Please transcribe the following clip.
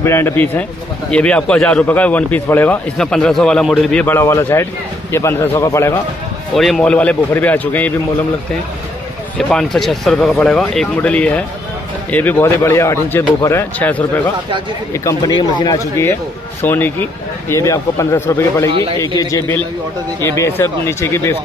Brand piece है, ये भी आपको 1000 रुपये का वन पीस पड़ेगा। इसमें 1500 वाला मॉडल भी है, बड़ा वाला साइड, ये 1500 का पड़ेगा। और ये मॉल वाले बुफर भी आ चुके हैं, ये भी मॉल में लगते हैं, ये 500-600 रुपये का पड़ेगा। एक मॉडल ये है, ये भी बहुत ही बढ़िया 8 इंच बुफर है, 600 रुपये का। ये कंपनी की मशीन आ चुकी है सोनी की, ये भी आपको 1500 रुपये की पड़ेगी। एक ये JBL, ये बेस है, नीचे की बेस।